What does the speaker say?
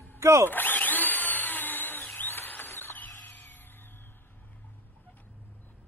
Go!